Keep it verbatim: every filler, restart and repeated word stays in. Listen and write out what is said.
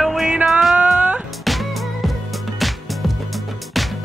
Wiener!